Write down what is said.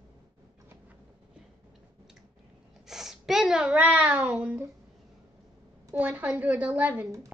Spin around. 111.